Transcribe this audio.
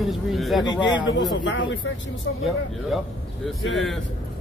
Finish reading Zechariah. He gave them up for vile affection or something like that? Yep. It says,